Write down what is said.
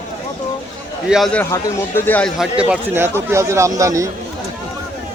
পেঁয়াজের হাটের মধ্যে দিয়ে আজ হাঁটতে পারছি না, এত পেঁয়াজের আমদানি।